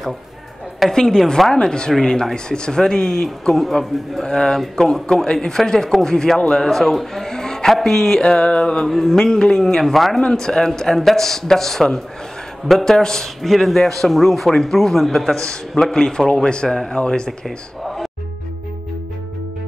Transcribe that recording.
I think the environment is really nice. It's a very, in French they have convivial, so happy mingling environment, and that's fun. But there's here and there some room for improvement, but that's luckily for always the case.